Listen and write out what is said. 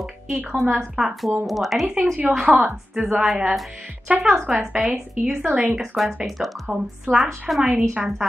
e-commerce platform, or anything to your heart's desire, check out Squarespace. Use the link squarespace.com/hermionechantal.